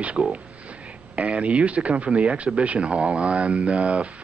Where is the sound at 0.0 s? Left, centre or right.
Right.